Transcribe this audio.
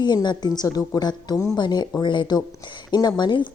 ತಿನ್ನಿಸೋದು ಕೂಡ ತುಂಬಾ ಒಳ್ಳೆಯದು. ಇನ್ನು ಮನೇಲಿ.